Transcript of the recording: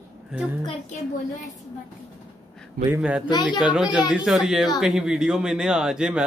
चुप करके बोलो ऐसी बातें। भाई मैं तो निकल रहा हूँ जल्दी से, और ये कहीं वीडियो में नहीं आ जाए। मैं।